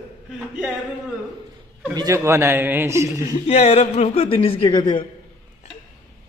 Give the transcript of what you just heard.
यहाँ हेर्नु। बिजोक बनायो। यहाँ हेर, प्रुफ कति निस्केको थियो।